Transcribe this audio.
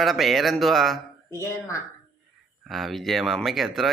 അമ്മയുടെ പേരെന്തുവാ? വിജയമ്മ. ആ, വിജയമ്മ. അമ്മയ്ക്ക് എത്ര